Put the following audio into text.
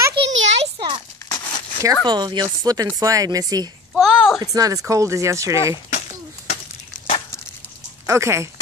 Packing the ice up. Careful, you'll slip and slide, Missy. Whoa! It's not as cold as yesterday. Okay.